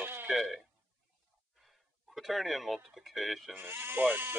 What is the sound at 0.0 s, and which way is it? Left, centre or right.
Throat clearing, right.